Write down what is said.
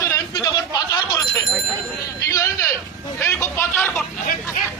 MP যেমন পাচার করেছে ইংল্যান্ডে, এরকম পাচার করতে।